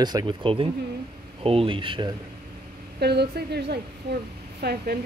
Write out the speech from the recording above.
It's like with clothing? Mm-hmm. Holy shit. But it looks like there's like 4, 5 vendors.